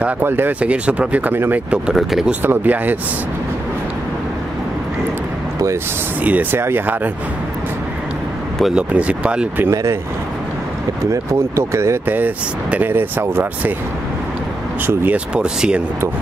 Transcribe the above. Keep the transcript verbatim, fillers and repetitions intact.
Cada cual debe seguir su propio camino mecto, pero el que le gustan los viajes, pues, y desea viajar, pues lo principal, el primer, el primer punto que debe tener es, tener es ahorrarse su diez por ciento.